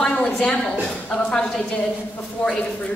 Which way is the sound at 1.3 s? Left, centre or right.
Centre.